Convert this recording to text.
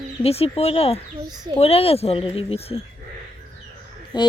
বিচি পয়রা পয়রা গেছে অলরেডি বিচি।